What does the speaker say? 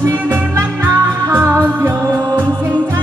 당신을 만나 한평생.